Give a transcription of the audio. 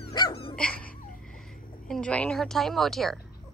Enjoying her time out here.